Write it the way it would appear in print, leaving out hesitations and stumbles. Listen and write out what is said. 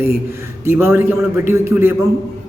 ദീപാവലിക്ക് നമ്മൾ വെടി വയ്ക്കൂലേ? അപ്പം.